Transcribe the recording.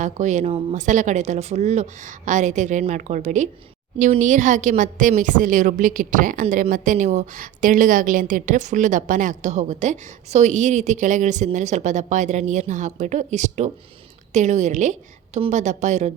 ಸಾಕು. ಏನು ಮಸಾಲೆ ಕಡೆಯುತ್ತಲ್ಲ ಫುಲ್ಲು ಆ ರೀತಿ ಗ್ರೈಂಡ್ ಮಾಡ್ಕೊಳ್ಬೇಡಿ. ನೀವು ನೀರು ಹಾಕಿ ಮತ್ತೆ ಮಿಕ್ಸಿಲಿ ರುಬ್ಲಿಕ್ಕಿಟ್ಟರೆ, ಅಂದರೆ ಮತ್ತೆ ನೀವು ತೆಳ್ಳಗಾಗಲಿ ಅಂತ ಇಟ್ಟರೆ ಫುಲ್ಲು ದಪ್ಪನೇ ಆಗ್ತಾ ಹೋಗುತ್ತೆ. ಸೊ ಈ ರೀತಿ ಕೆಳಗಿಳಿಸಿದ ಮೇಲೆ ಸ್ವಲ್ಪ ದಪ್ಪ ಇದ್ದರೆ ನೀರನ್ನ ಹಾಕಿಬಿಟ್ಟು ಇಷ್ಟು ತೆಳು ಇರಲಿ, ತುಂಬ ದಪ್ಪ ಇರೋದು.